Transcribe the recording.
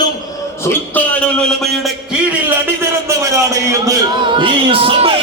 സുൽത്താനുൽ ഉലമയുടെ കീഴിൽ അണിനിരന്നവരാണ് എന്ന് ഈ.